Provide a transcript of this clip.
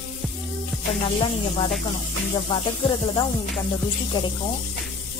இப்போ நல்லா நீங்கள் வதக்கணும். நீங்கள் வதக்குறதுல தான் உங்களுக்கு அந்த ருசி கிடைக்கும்.